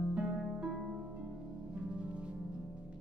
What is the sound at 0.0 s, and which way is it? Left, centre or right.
Harp, centre.